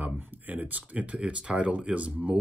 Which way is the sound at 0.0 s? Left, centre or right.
Right.